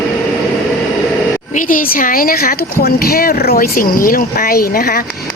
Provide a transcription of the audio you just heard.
วิธีใช้นะคะทุกคนแค่โรยสิ่งนี้ลงไปนะคะ